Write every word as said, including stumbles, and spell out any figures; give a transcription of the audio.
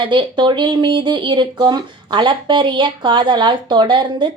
தொழில் மீது இருக்கும் அளப்பரிய காதலால் தொடர்ந்து.